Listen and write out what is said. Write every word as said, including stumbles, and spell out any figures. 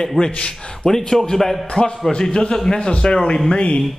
Rich. When it talks about prosperous, it doesn't necessarily mean